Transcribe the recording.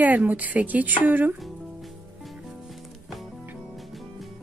Diğer motife geçiyorum.